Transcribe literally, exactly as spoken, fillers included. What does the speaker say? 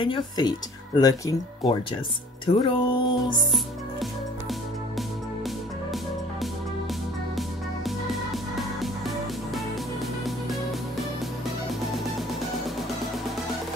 And your feet looking gorgeous. Toodles!